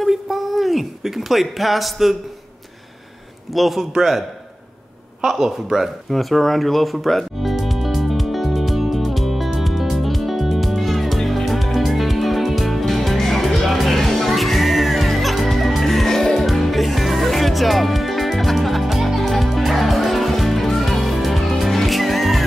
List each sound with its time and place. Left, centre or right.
0.0 s speech: centre
3.5 s a man's voice: centre
5.2 s a sound: centre